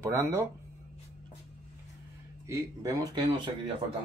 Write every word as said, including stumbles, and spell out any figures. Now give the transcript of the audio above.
Y vemos que nos seguiría faltando.